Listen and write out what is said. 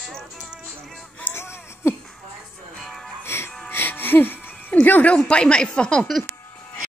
No, don't bite my phone.